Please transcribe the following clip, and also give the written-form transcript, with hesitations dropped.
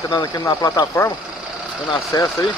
Andando aqui na plataforma, dando acesso aí.